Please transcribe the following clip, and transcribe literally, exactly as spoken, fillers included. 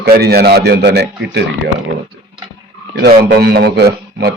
കരി ഞാൻ ആദ്യം തന്നെ ഇട്ടിരിക്കുകയാണ് കുറച്ച്. ഇതാകുമ്പം നമുക്ക്.